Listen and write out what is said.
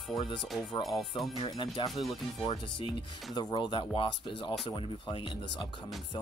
For this overall film here, and I'm definitely looking forward to seeing the role that Wasp is also going to be playing in this upcoming film.